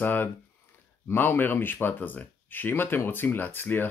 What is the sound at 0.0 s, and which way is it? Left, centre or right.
Speech, left.